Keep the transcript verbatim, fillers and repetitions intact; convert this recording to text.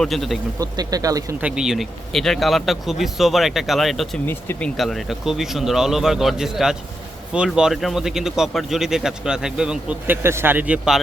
পর্যন্ত দেখবেন, প্রত্যেকটা কালেকশন থাকবে ইউনিক। এটার কালারটা খুবই সোভার একটা কালার, এটা হচ্ছে মিষ্টি পিঙ্ক কালার, এটা খুবই সুন্দর, all over gorgeous কাজ। ফুল বডিটার মধ্যে কিন্তু কপার জরি দিয়ে কাজ করা থাকবে এবং প্রত্যেকটা শাড়ির যে পাড়।